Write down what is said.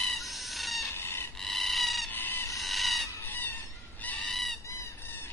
(no speech)